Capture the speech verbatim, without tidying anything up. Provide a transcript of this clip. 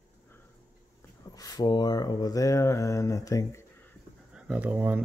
Four over there, and I think another one.